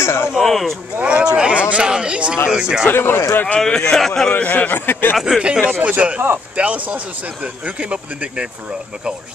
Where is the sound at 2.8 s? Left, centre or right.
Left.